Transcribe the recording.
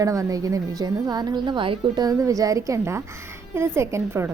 വന്നിരിക്കുന്നത്. മീഷോയിൽ നിന്ന് സാധനങ്ങളൊന്നും വാരിക്കൂട്ടുമെന്ന് വിചാരിക്കേണ്ട. ഇത് സെക്കൻഡ് പ്രോഡക്റ്റ്.